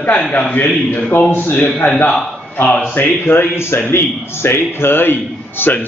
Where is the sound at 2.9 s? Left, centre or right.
Left.